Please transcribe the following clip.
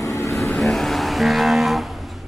(no speech)